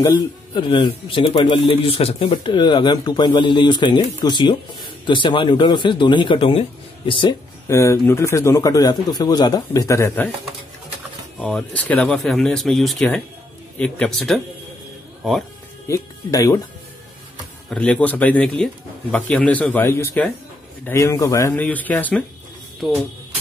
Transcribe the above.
Single point वाली relay भी use कर सकते हैं, बट अगर हम 2 पॉइंट वाली रिले यूज करेंगे 2CO, तो इससे हमारा न्यूट्रल और फेज दोनों ही कट होंगे। इससे न्यूट्रल फेज दोनों कट हो जाते हैं, तो फिर वो ज़्यादा बेहतर रहता है। और इसके अलावा फिर हमने इसमें यूज़ किया है एक कैपेसिटर और एक डायोड रिले को सप्लाई देने के लिए। बाकी हमने इसमें वायर यूज़ किया है, 2.5 mm का वायर हमने यूज़ किया है इसमें। तो।